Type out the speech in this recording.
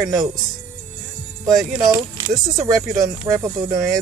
Notes. But, you know, this is a reputable name.